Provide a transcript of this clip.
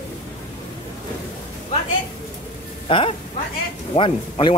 One egg. Huh? One egg. One. Only one.